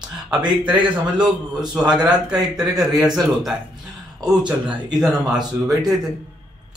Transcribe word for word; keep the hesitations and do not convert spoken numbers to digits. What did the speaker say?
अब एक तरह का समझ लो सुहागरात का एक तरह का रिहर्सल होता है, और वो चल रहा है। इधर हम आज सुबह बैठे थे।